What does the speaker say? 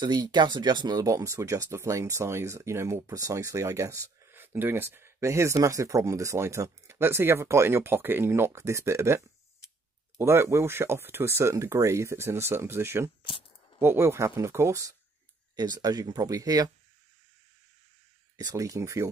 So the gas adjustment at the bottom is to adjust the flame size, you know, more precisely, I guess, than doing this. But here's the massive problem with this lighter. Let's say you have got it in your pocket and you knock this bit a bit. Although it will shut off to a certain degree if it's in a certain position, what will happen, of course, is, as you can probably hear, it's leaking fuel.